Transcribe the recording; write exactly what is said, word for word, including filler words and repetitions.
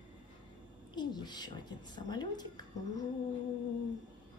И еще один самолетик.